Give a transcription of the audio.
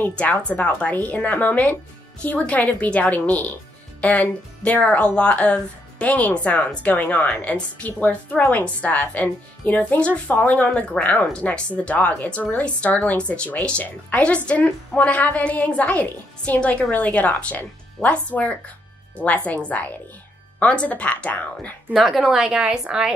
Doubts about Buddy in that moment, he would kind of be doubting me. And there are a lot of banging sounds going on, and people are throwing stuff, and, you know, things are falling on the ground next to the dog. It's a really startling situation. I just didn't want to have any anxiety. Seemed like a really good option. Less work, less anxiety. On to the pat down. Not gonna lie, guys, I